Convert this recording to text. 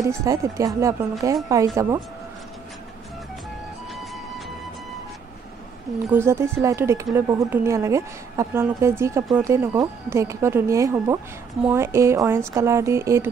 যদি চায় তেতিয়াহ'লে আপোনালোকে পাৰি যাব। গুজৰাটী চিলাইটো দেখিবলৈ বহুত ধুনীয়া লাগে। আপোনালোকে যি কাপোৰতেই নকৰক দেখিব ধুনীয়াই হ'ব। মই এই অৰেঞ্জ কালাৰ দি এই।